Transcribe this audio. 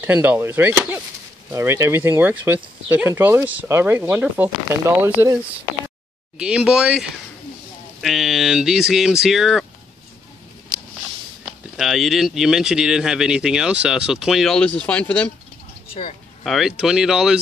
$10, right? Yep. All right, everything works with the controllers? All right, wonderful. $10 it is. Yeah. Game Boy, and these games here. You mentioned you didn't have anything else, so $20 is fine for them? Sure. All right, $20.